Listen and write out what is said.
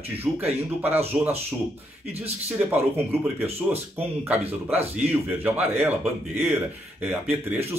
Tijuca indo para a Zona Sul. E disse que se deparou com um grupo de pessoas com camisa do Brasil, verde e amarela, bandeira, apetrechos.